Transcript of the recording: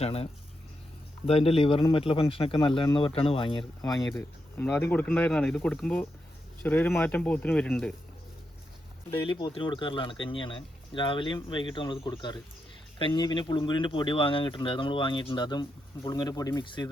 ആണ്. ഇതതിന്റെ ലിവറിനും മറ്റുള്ള ഫംഗ്ഷനൊക്കെ നല്ലതെന്ന് പറഞ്ഞിട്ടാണ് വാങ്ങിയത്. നമ്മളാദ്യം കൊടുക്കണ്ടായിരുന്നതാണ്. ഇത് കൊടുക്കുമ്പോൾ ചെറിയൊരു മാറ്റം പോത്തിന് വരുന്നുണ്ട്. ഡെയിലി പോത്തിന് കൊടുക്കാറുള്ളതാണ് കഞ്ഞിയാണ്. രാവിലെയും വൈകിട്ടും നമ്മളത് കൊടുക്കാറ്. കഞ്ഞി പിന്നെ പുളുങ്കുരിന്റെ പൊടി വാങ്ങാൻ കിട്ടുന്നുണ്ട്, അത് നമ്മൾ വാങ്ങിയിട്ടുണ്ട്. അതും പുളുങ്കുരിന്റെ പൊടി മിക്സ് ചെയ്ത്.